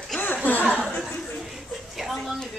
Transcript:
Yeah. How long have you